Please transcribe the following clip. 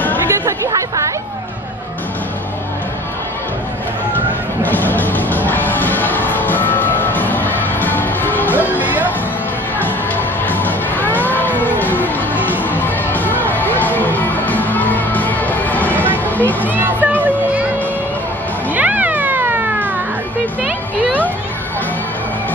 You get Cookie high five? Say cheese, Zoe! Yeah! Say thank you!